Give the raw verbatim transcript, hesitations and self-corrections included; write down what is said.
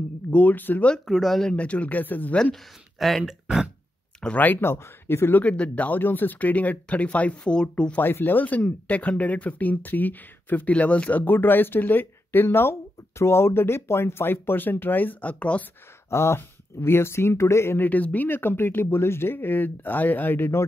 Gold, silver, crude oil and natural gas as well. And right now, if you look at the Dow Jones is trading at thirty-five four two five levels and Tech hundred at fifteen three fifty levels. A good rise till day, till now throughout the day, zero point five percent rise across uh, we have seen today, and it has been a completely bullish day. It, I, I did not